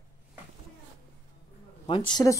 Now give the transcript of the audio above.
አንቺ ስለ